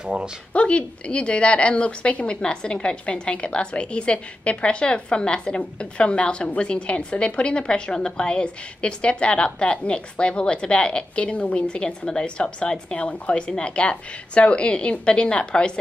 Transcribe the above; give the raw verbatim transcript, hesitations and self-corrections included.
Finals. Look, you, you do that. And look, speaking with Macedon coach Ben Tankard last week, he said their pressure from Macedon, from Melton was intense. So they're putting the pressure on the players. They've stepped that up that next level. It's about getting the wins against some of those top sides now and closing that gap. So, in, in, but in that process,